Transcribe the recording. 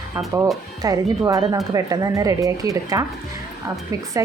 അപ്പോൾ കരിഞ്ഞു പോകാതെ നമുക്ക് പെട്ടെന്ന് തന്നെ റെഡിയാക്കി എടുക്കാം. മിക്സ്.